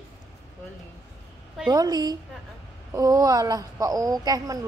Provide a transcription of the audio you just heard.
Boli. Boli. Oh alah, kok akeh men.